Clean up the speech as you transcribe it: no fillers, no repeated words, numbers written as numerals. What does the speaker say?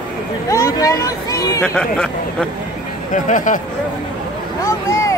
No Pelosi! No way!